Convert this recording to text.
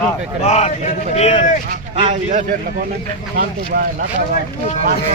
12, 13. હા, શાંતુભાઈ લાખાભાઈ.